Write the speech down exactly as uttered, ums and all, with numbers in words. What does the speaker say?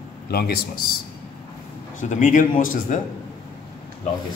Longissimus. So the medial most is the longest.